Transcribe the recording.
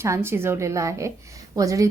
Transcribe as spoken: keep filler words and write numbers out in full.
छान शिजवलेलं आहे. वजडी.